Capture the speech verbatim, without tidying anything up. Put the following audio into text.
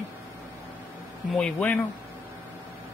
Muy bueno.